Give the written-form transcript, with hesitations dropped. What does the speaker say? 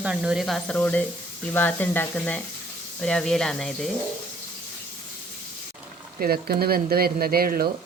കണ്ണൂർ, കാസർഗോഡ് ഈ ഭാഗത്ത് ഉണ്ടാക്കുന്ന ഒരു അവിയലാണ് ഇത്. ഇതൊക്കെ ഒന്ന് വെന്ത് വരുന്നതേ ഉള്ളൂ.